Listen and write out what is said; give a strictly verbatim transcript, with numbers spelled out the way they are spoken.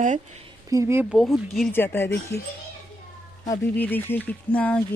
है, फिर भी ये बहुत गिर जाता है। देखिए अभी भी देखिए कितना गिर।